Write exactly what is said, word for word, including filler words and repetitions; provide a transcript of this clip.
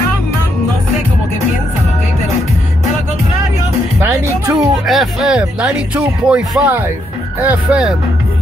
No sé cómo que piensan, ¿ok? Pero de lo contrario. ninety-two F M, ninety-two point five F M.